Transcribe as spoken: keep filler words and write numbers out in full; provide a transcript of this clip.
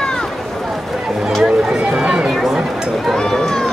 And the water to the time, lane one,